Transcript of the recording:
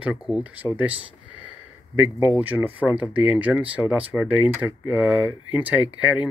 Cooled. So this big bulge in the front of the engine, so that's where the air